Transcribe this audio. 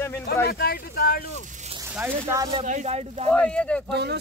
Kite उतार लूं, kite उतार ले अपनी, काइट उतार ले। ये देखो। दोनों।